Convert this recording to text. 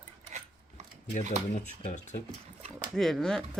Ya da bunu çıkartıp Diğerini.